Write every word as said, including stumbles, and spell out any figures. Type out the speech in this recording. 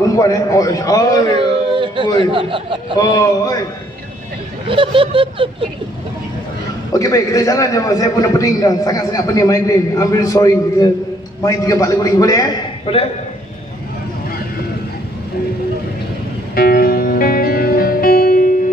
Perempuan eh. Oh, oh, oh, oh, oh. Okey baik, kita jalan je. Saya pun dah pening dah. Sangat-sangat pening migraine. I'm very sorry. Kita main tiga empat lagu lagi boleh eh? Boleh?